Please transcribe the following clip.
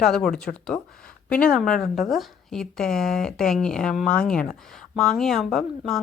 അത് പൊടിച്ചെടുത്തു. പിന്നെ നമ്മൾ ഇടേണ്ടത് ഈ തേങ്ങ മാങ്ങയാണ്. മാങ്ങയാകുമ്പം മാങ്ങ.